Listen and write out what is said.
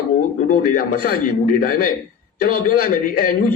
ကိုသူတို့တွေကမဆန့်ကျင်ဘူးလေ။ဒါပေမဲ့ကျွန်တော်ပြောလိုက်မယ်ဒီ NUG။